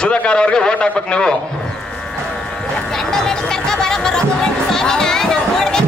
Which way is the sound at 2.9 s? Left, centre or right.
Centre.